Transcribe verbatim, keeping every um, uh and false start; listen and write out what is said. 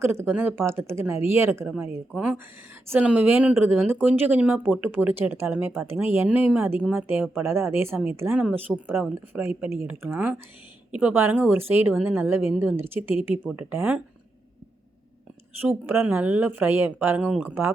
பார்க்குறதுக்கு வந்து அந்த பாத்திரத்துக்கு நிறைய இருக்கிற மாதிரி இருக்கும். ஸோ நம்ம வேணுன்றது வந்து கொஞ்சம் கொஞ்சமாக போட்டு பொரிச்சு எடுத்தாலுமே பார்த்திங்கன்னா எண்ணெயுமே அதிகமாக தேவைப்படாது. அதே சமயத்தில் நம்ம சூப்பராக வந்து ஃப்ரை பண்ணி எடுக்கலாம். இப்போ பாருங்கள், ஒரு சைடு வந்து நல்லா வெந்து வந்துருச்சு. திருப்பி போட்டுட்டேன். சூப்பராக நல்லா ஃப்ரை ஆகி பாருங்கள், உங்களுக்கு பார்க்க.